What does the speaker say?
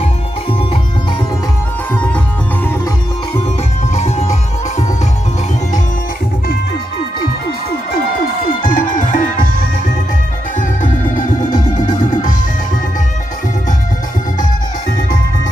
(no speech)